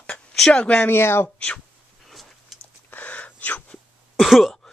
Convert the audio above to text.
Shut up, Grandma.